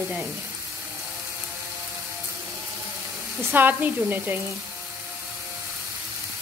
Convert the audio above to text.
जाएंगे, ये साथ नहीं जुड़ने चाहिए।